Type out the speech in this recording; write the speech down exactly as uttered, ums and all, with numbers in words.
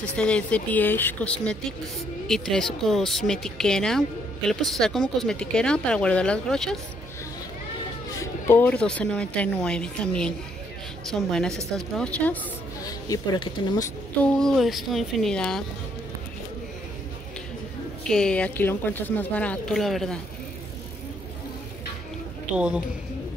Este es de B H Cosmetics y trae su cosmetiquera, que lo puedes usar como cosmetiquera para guardar las brochas, por doce noventa y nueve también. Son buenas estas brochas. Y por aquí tenemos todo esto, infinidad, que aquí lo encuentras más barato, la verdad. Todo.